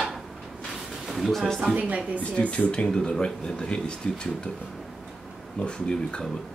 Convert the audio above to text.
It looks like Something like this, it's still tilting to the right. The head is still tilted, not fully recovered.